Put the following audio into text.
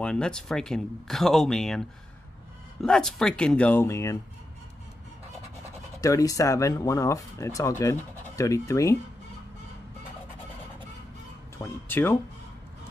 Let's freaking go, man. Let's freaking go, man. 37, one off. It's all good. 33. 22.